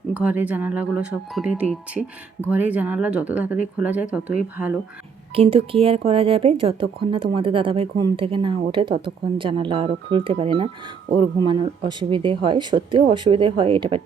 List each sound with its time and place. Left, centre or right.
0.1 s speech: centre
5.3 s speech: right